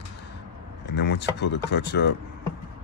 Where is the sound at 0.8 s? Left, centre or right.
Left.